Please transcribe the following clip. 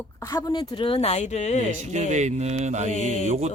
화분에 들은 아이를 네, 식재되어 있는 아이. 네, 요것.